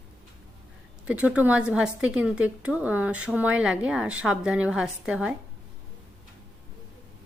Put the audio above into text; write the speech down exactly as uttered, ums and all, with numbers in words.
তো ছোটো মাছ ভাজতে কিন্তু একটু সময় লাগে আর সাবধানে ভাজতে হয়।